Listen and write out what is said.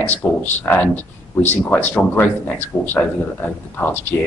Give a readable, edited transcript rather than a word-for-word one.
Exports, and we've seen quite strong growth in exports over the past year.